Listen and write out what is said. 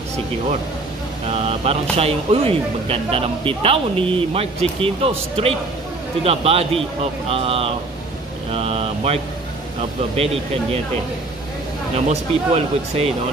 Siquijor. Parang siya yung, uy, maganda ng bitaw ni Mark Jequinto straight to the body of Benny Cañete. Now, most people would say, no,